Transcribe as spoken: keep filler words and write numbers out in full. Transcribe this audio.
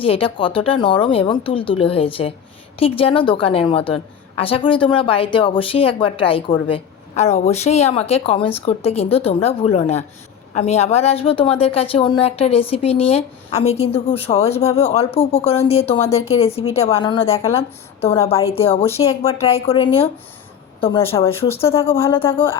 যে এটা কতটা নরম এবং তুলতুলে হয়েছে, ঠিক যেন দোকানের মতন। আশা করি তোমরা বাড়িতে অবশ্যই একবার ট্রাই করবে, আর অবশ্যই আমাকে কমেন্টস করতে কিন্তু তোমরা ভুলো না। আমি আবার আসবো তোমাদের কাছে অন্য একটা রেসিপি নিয়ে। আমি কিন্তু খুব সহজভাবে অল্প উপকরণ দিয়ে তোমাদেরকে রেসিপিটা বানানো দেখালাম। তোমরা বাড়িতে অবশ্যই একবার ট্রাই করে নিও। তোমরা সবাই সুস্থ থাকো, ভালো থাকো।